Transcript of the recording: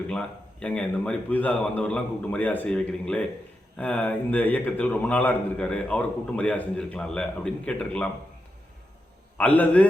ஏங்க இந்த மாதிரி புதிதாக வந்தவரெல்லாம் கூப்பிட்டு மரியாதை செய்ய வைக்கிறீங்களே, இந்த இயக்கத்தில் ரொம்ப நாளாக இருந்திருக்காரு, அவரை கூப்பிட்டு மரியாதை செஞ்சுருக்கலாம்ல அப்படின்னு கேட்டிருக்கலாம். அல்லது